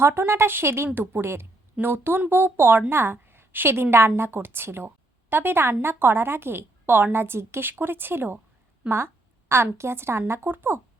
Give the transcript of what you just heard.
ঘটনাটা সেদিন দুপুরের। নতুন বউ পর্ণা সেদিন রান্না করছিল। তবে রান্না করার আগে পর্ণা জিজ্ঞেস করেছিল, মা, আমি কি আজ রান্না করব?